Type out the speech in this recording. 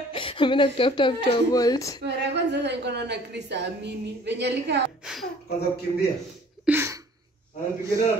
Ameenda kutafuta mtu wa Bolt. Mara ya kwanza sasa nilikuwa naona Chris aamini. Venye alikaa Kwanza kukimbia. Anapiga tena.